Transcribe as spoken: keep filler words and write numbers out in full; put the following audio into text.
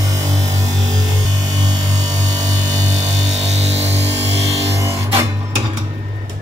(no speech)